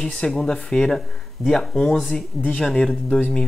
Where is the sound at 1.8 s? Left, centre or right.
Centre.